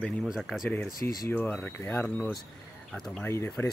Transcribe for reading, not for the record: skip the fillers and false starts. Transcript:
Venimos acá a hacer ejercicio, a recrearnos, a tomar aire fresco.